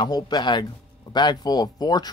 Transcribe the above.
A whole bag, a bag full of 4